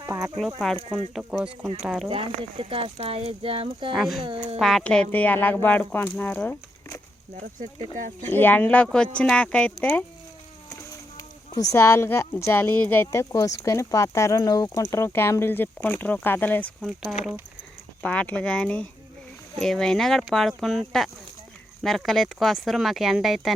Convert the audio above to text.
పాటలు పాడుకుంటూ కోసుకుంటారు. పాటలు అయితే ఎలాగ పాడుకుంటున్నారు. ఎండలోకి వచ్చినాకైతే కుశాలుగా జాలీగా అయితే కోసుకొని పోతారు, నవ్వుకుంటారు, కామెడీలు చెప్పుకుంటారు, కథలు వేసుకుంటారు, పాటలు కానీ ఏవైనా కూడా పాడుకుంటా మిరపకాయలు ఎత్తుకొస్తారు. మాకు ఎండ అయితే.